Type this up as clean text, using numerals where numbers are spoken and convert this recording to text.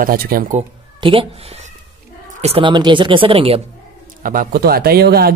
बता चुके हैं हमको, ठीक है। इसका नॉमेनक्लेचर कैसे करेंगे अब आपको तो आता ही होगा।